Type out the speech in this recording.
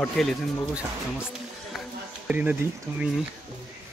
Hotel आहे, तुम्ही बघू शकता मस्त तरी नदी तुम्ही.